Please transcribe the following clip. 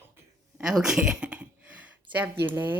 โอเค แซ่บอยู่แล้ว